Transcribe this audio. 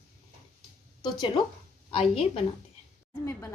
तो चलो आइए बनाते हैं। मैं बना।